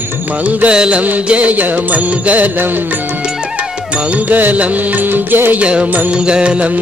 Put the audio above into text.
Mangalam Jaya Mangalam, Mangalam Jaya Mangalam.